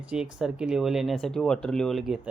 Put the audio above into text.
एकसारखी लेवल येण्यासाठी water level घेत आहे.